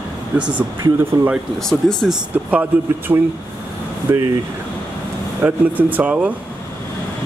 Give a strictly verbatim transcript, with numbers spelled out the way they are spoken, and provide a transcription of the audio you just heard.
This is a beautiful likeness. So this is the pathway between the Edmonton Tower.